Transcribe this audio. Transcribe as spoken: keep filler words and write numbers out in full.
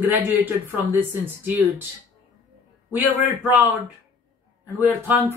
Graduated from this institute. We are very proud and we are thankful.